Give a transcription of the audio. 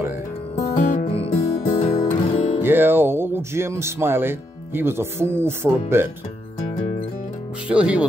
Yeah, old Jim Smiley, he was a fool for a bit. Still, he was.